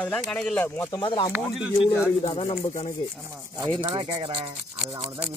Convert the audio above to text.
அதெல்லாம் கணக்கு இல்ல, மொத்தமா அதுல அமௌண்ட் எவ்வளவு இருக்குது அதான் நம்ம கணக்கு. அதான் கேக்குறேன். அது அவனை தான்.